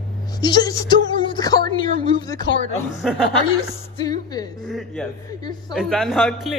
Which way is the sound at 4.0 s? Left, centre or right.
Centre.